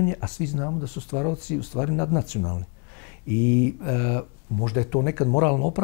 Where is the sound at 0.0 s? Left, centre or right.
Left.